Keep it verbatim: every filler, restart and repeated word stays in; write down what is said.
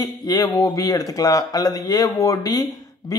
AOB எடுத்துக்கலாம், அல்லது AOD.